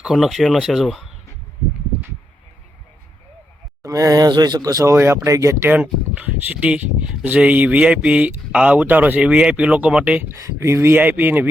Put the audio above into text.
આખો નકશો એનો છે. જો તમે અહીંયા જોઈ શકો છો, હવે આપણે ગયા ટેન્ટ સિટી, જે વીઆઈપી આ ઉતારો છે, વીઆઈપી લોકો માટે, વીવીઆઈપી ને.